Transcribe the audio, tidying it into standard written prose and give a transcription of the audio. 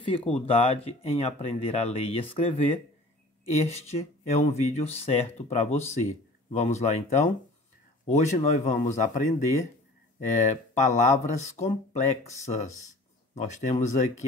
Dificuldade em aprender a ler e escrever, este é um vídeo certo para você. Vamos lá então? Hoje nós vamos aprender palavras complexas. Nós temos aqui